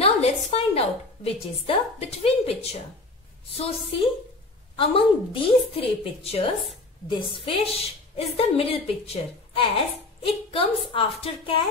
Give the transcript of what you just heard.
Now let's find out which is the between picture. So see, among these three pictures, this fish is the middle picture as it comes after cat.